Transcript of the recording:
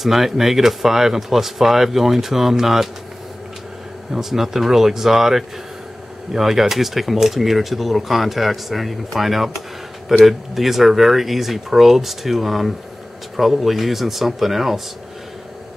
-5 and +5 going to them. Not, you know, it's nothing real exotic. You know, you got to just take a multimeter to the little contacts there, and you can find out. But these are very easy probes to probably use in something else.